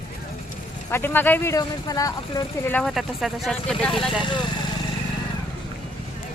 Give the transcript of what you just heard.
पाठीमागाही video मी मला upload केलेला होता तसा तशाच पद्धतीचा.